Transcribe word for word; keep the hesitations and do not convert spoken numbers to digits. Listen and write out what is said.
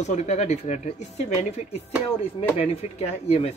सौ रुपये का डिफरेंट है। इससे बेनिफिट, इससे और इसमें बेनिफिट क्या है ये मैं।